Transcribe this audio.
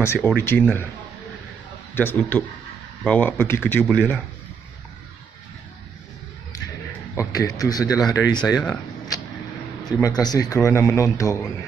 Masih original. Just untuk bawa pergi kerja boleh lah. Okey, tu sajalah dari saya. Terima kasih kerana menonton.